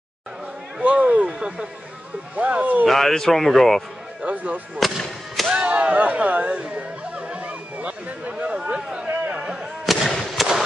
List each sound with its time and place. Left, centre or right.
0.7 s speech: right
2.3 s speech: right
2.9 s speech: centre
4.2 s speech: right
4.7 s artillery fire: centre
5.5 s whip: right
7.2 s a sound: right
8.3 s speech: right
8.6 s a sound: right
9.4 s artillery fire: centre
9.8 s fireworks: centre